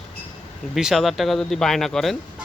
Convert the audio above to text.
20,000 টাকা যদি বায়না করেন।